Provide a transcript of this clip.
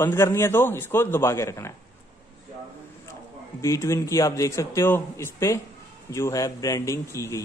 बंद करनी है तो इसको दबा के रखना है। बीटविन की आप देख सकते हो इस पे जो है ब्रांडिंग की गई।